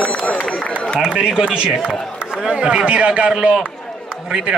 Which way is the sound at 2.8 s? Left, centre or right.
Right.